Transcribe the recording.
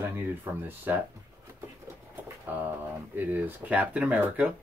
I needed from this set. It is Captain America.